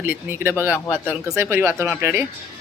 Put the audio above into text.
आणि इकडे बघा वातावरण कसं आहे परी, वातावरण आपल्याकडे.